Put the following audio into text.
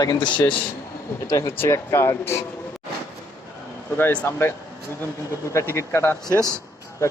কিন্তু শেষ, এটাই হচ্ছে এক কার্ড। তো গাইস, আমরা দুজন কিন্তু দুটা টিকিট কাটা শেষ। তো।